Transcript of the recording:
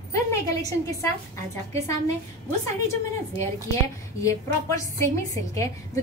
फिर नए कलेक्शन के साथ आज आपके सामने। वो साड़ी जो मैंने वेयर की है ये proper semi silk है।